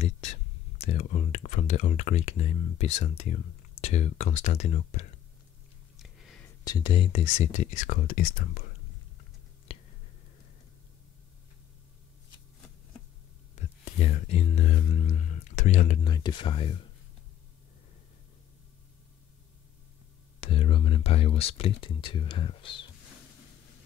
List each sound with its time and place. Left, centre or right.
0.0 s speech: left
5.9 s a sound: centre
6.6 s speech: centre
9.7 s a sound: centre
13.6 s speech: left
20.3 s speech: centre